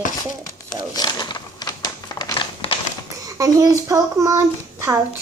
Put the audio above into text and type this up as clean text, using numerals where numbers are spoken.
And here's Pokemon pouch.